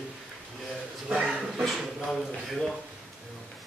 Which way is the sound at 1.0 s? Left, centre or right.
Centre.